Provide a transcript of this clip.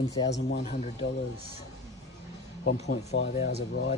$1,100, 1.5 hours of riding.